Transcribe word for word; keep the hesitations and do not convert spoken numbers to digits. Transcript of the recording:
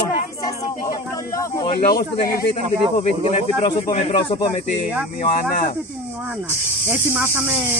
Ο λόγος που δεν ήρθε ήταν επειδή φοβήθηκε να έρθει πρόσωπο με πρόσωπο με την Ιωάννα. Την Ιωάννα. Έτσι μάθαμε.